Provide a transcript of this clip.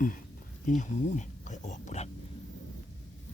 นี่หูนี่ค่อยออกพุ้นนะ